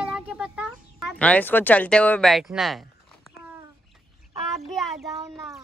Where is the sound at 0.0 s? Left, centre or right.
Centre.